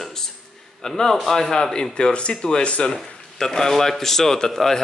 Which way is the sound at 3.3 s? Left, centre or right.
Centre.